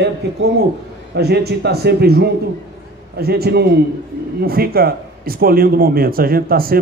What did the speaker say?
Porque como a gente está sempre junto, a gente não fica escolhendo momentos, a gente está sempre.